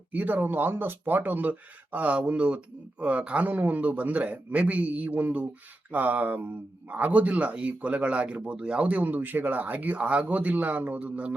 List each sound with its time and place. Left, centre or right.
0.1 s speech: right